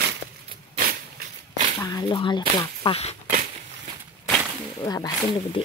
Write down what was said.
Pang aluh ngalih pelapah. Wah, basin lu bedik.